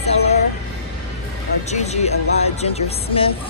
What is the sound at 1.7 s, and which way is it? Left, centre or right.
Music, left.